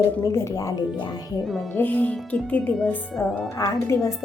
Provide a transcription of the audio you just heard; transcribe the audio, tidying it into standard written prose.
परत मी घरी आलेली आहे. म्हणजे किती दिवस, 8 दिवस.